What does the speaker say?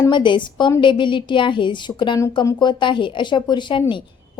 मध्ये sperm debility आहे, शुक्राणू कमकुवत आहे, अशा पुरुषांनी.